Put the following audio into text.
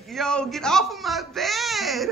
Yo, get off of my bed.